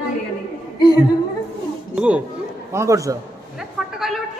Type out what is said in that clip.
କ'ଣ କରୁଛ? ଫଟୋ କହିଲେ।